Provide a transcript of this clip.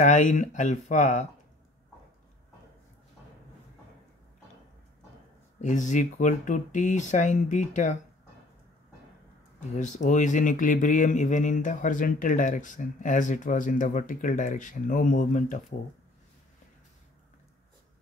Sin alpha is equal to T sin beta, because O is in equilibrium even in the horizontal direction as it was in the vertical direction, no movement of O.